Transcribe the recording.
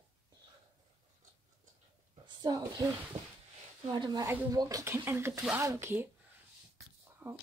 So, okay. Warte mal, Ayuwoki kennt ein Ritual, okay. Oh.